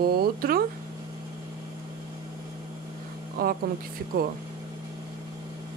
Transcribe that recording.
Outro. Ó como que ficou.